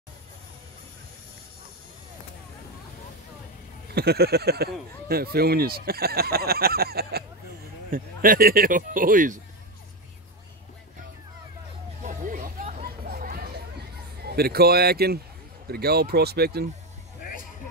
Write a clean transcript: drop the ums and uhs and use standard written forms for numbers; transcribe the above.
Filming you. Always. Bit of kayaking, bit of gold prospecting.